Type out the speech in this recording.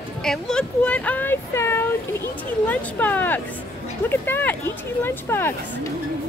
And look what I found, an E.T. lunchbox. Look at that, E.T. lunchbox.